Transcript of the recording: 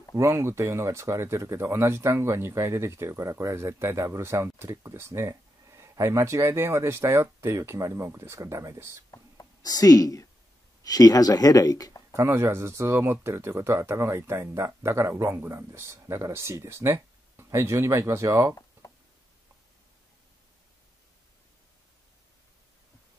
Wrong というのが使われてるけど、同じ単語が2回出てきてるから、これは絶対 double sound trick ですね。はい、間違い電話でしたよっていう決まり文句ですから、ダメです。 C. She has a headache. 彼女は頭痛を持ってるということは、頭が痛いんだ。だから wrong なんです。だから C ですね。はい、12番いきますよ。